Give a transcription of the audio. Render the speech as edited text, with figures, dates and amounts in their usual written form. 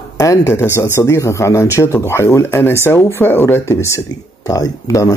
أنت تسأل صديقك عن أنشطته، هيقول أنا سوف أرتب السرير. طيب ده.